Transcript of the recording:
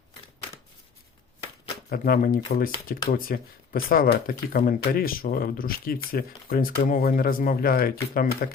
Одна мені колись в Тіктоці писала такі коментарі, що в Дружківці українською мовою не розмовляють, і там і таке.